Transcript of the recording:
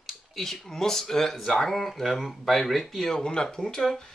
Ich muss sagen, bei Ratebeer 100 Punkte.